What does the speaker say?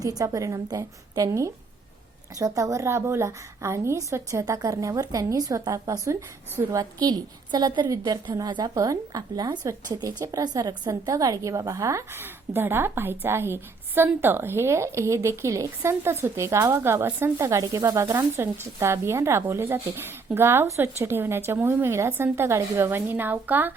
तिचा परिणाम त्यांनी स्वतःवर राबवला आणि स्वच्छता करण्यावर त्यांनी स्वतःपासून सुरुवात केली. चला तर विद्यार्थ्यांनो, आज आपण आपला स्वच्छतेचे प्रसारक संत गाडगेबाबा हा धडा पाहायचा आहे. संत हे हे देखील एक संतच होते. गावागावात संत गाडगेबाबा ग्राम स्वच्छता अभियान राबवले जाते. गाव स्वच्छ ठेवण्याच्या मोहिमेला संत गाडगेबाबांनी नाव का?